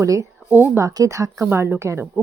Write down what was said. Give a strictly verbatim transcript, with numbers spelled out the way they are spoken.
বলে, ও মাকে ধাক্কা মারলো কেন?